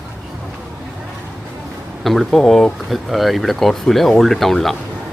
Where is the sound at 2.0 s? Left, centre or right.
Centre.